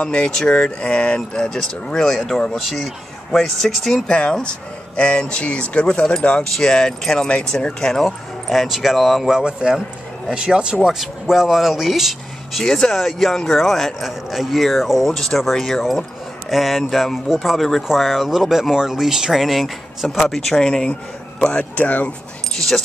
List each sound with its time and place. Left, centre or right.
0.0 s speech: centre
4.1 s speech: centre
8.0 s speech: centre
9.3 s speech: centre
11.0 s speech: centre
12.6 s speech: centre
21.5 s speech: left